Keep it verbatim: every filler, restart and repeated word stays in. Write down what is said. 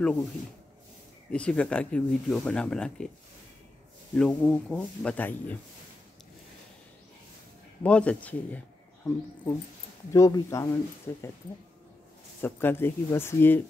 लोग भी इसी प्रकार की वीडियो बना बना के लोगों को बताइए। बहुत अच्छी है, हमको जो भी काम हमसे कहते हैं सब कर देगी। बस ये।